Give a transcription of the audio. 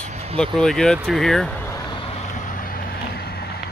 Look really good through here.